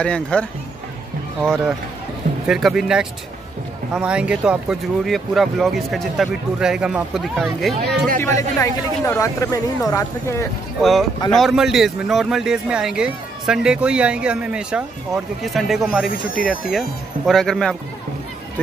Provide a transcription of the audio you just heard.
रहे हैं घर, और फिर कभी नेक्स्ट हम आएंगे तो आपको ज़रूर ये पूरा व्लॉग, इसका जितना भी टूर रहेगा हम आपको दिखाएंगे। छुट्टी वाले दिन आएंगे, लेकिन नवरात्र में नहीं, नवरात्र के नॉर्मल डेज में आएंगे, संडे को ही आएंगे हम हमेशा, और क्योंकि संडे को हमारी भी छुट्टी रहती है। और अगर मैं आपको।